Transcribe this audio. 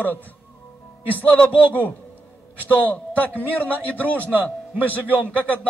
И слава Богу, что так мирно и дружно мы живем, как одна.